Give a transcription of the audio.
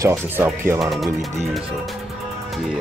Charleston, South Carolina, Willie D. So yeah,